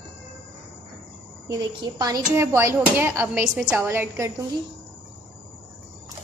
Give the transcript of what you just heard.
ये देखिए पानी जो है बॉईल हो गया है। अब मैं इसमें चावल ऐड कर दूँगी।